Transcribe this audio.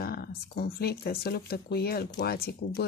Da, sunt conflicte, se luptă cu el, cu alții, cu.